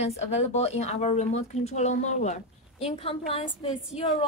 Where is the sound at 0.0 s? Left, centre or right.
Centre.